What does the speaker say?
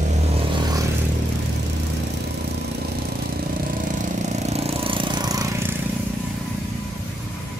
(no speech)